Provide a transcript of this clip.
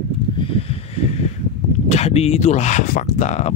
Jadi itulah fakta.